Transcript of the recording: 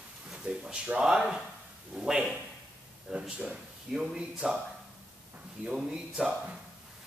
Take my stride, land. And I'm just going to heel, knee, tuck, heel, knee, tuck.